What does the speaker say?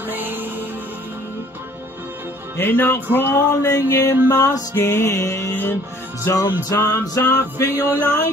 Me. And I'm crawling in my skin. Sometimes I feel like.